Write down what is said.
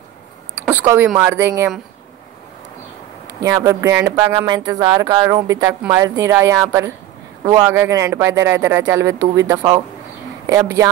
उसको भी मार देंगे हम। यहाँ पर ग्रैंडपा का मैं इंतज़ार कर रहा हूँ, अभी तक मर नहीं रहा। यहाँ पर वो आ गया ग्रैंडपा, इधर इधर चल बे तू भी दफा हो। अब यहाँ।